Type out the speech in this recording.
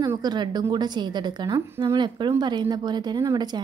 നമുക്ക് റെഡും കൂടെ ചെയ്തെടുക്കണം. നമ്മൾ എപ്പോഴും പറയുന്ന പോലെ തന്നെ നമ്മുടെ